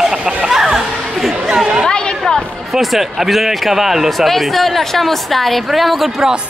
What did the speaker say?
Vai nel prossimo. Forse ha bisogno del cavallo, Sabri. Questo lasciamo stare, proviamo col prossimo.